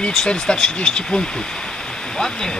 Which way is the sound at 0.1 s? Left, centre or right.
Centre.